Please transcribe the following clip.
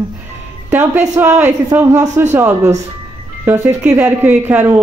Então, pessoal, esses são os nossos jogos. Se vocês quiserem que o Ícaro